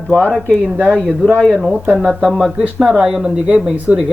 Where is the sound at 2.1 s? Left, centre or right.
Centre.